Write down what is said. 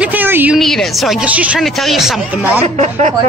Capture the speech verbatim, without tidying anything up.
Taylor, you need it. So I guess she's trying to tell you something, Mom.